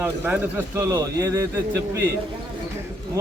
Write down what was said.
మేనిఫెస్టోలో ఏదైతే చెప్పి.